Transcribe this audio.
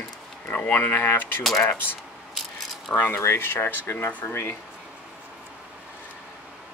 You know, 1.5, 2 laps around the racetrack's good enough for me.